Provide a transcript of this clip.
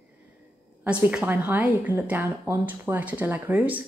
As we climb higher, you can look down onto Puerto de la Cruz.